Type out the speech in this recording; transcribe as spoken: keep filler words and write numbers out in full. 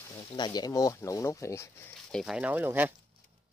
Chúng ta dễ mua, nụ nút thì thì phải nói luôn ha.